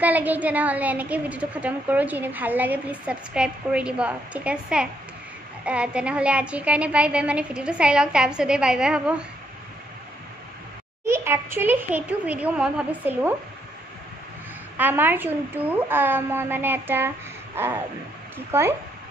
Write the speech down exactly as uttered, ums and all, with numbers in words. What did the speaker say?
লাগিল তেনেহ'লে এনেকৈ ভিডিঅ'টো খতম কৰোঁ। যদি ভাল লাগে, প্লিজ ছাবস্ক্ৰাইব কৰি দিব, ঠিক আছে? তেনেহ'লে আজিৰ কাৰণে বাই বাই। মানে ভিডিঅ'টো চাই লওক, তাৰপিছতে বাই বাই হ'ব। একচুৱেলি সেইটো ভিডিঅ' মই ভাবিছিলোঁ আমাৰ যোনটো মই মানে এটা কি কয়।